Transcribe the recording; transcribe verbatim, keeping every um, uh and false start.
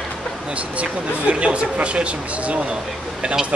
Но на секунду мы вернемся к прошедшему сезону, когда мы с